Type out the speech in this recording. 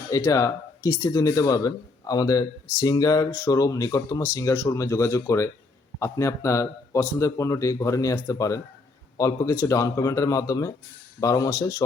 এটা কিস্তিতে নিতে পারবেন। আমাদের সিঙ্গার শোরুম, নিকটতম সিঙ্গার শোরুমে যোগাযোগ করে আপনি আপনার পছন্দের পণ্যটি ঘরে নিয়ে আসতে পারেন অল্প কিছু ডাউন পেমেন্টের মাধ্যমে 12 মাসের।